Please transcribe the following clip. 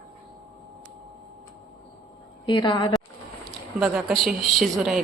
हे बघा कशी शिजू राहील.